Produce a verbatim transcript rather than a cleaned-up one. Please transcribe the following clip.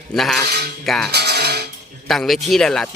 นะคะกะ ตั้งเวทีแล้วล่ะ